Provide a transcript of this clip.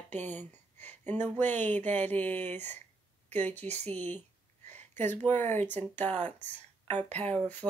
Happen in the way that is good, you see, 'cause words and thoughts are powerful.